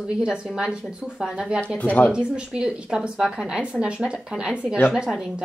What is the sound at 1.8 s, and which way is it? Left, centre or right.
Speech, left.